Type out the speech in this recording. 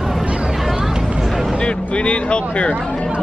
Dude, we need help here.